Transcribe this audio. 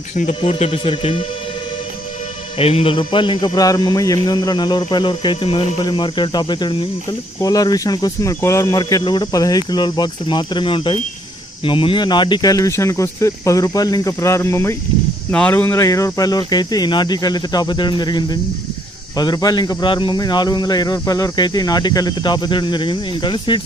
ఇంత పూర్తి అయిపోయేసరికి 500 రూపాయలు ఇంకా ప్రారంభమై 840 రూపాయల వరకు అయితే మదనపల్లి మార్కెట్ టాప్ అయితే. ఇంకా కోలార్ విషయానికి వస్తే మన కోలార్ మార్కెట్లో కూడా 15 కిలోల బాక్సులు మాత్రమే ఉంటాయి. ఇంకా ముందుగా నాటికాయల విషయానికి వస్తే 10 రూపాయలు ఇంకా ప్రారంభమై 420 రూపాయల వరకు అయితే ఈ నాటికాయలు అయితే టాప్ అయితే జరిగింది. 10 రూపాయలు ఇంకా ప్రారంభమై 420 రూపాయల వరకు అయితే ఈ నాటికాయలు అయితే టాప్ అయితే జరిగింది. ఇంకా స్వీట్స్.